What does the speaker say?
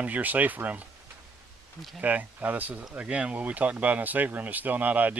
Your safe room. Okay. Now this is, again, what we talked about in the safe room is still not ideal.